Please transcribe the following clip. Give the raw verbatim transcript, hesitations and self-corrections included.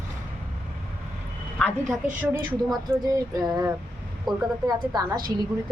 আদি ঢাকেশ্বরী শুধুমাত্র যে কলকাতাতে আছে তা না, শিলিগুড়িতে।